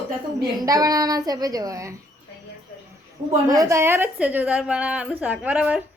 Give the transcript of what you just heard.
ભીંડા બનાવવાના છે ભાઈ. જો હવે બધું તૈયાર જ છે, જો તાર બનાવવાનું શાક, બરાબર.